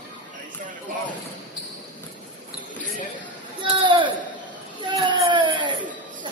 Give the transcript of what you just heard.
Yeah! Yay!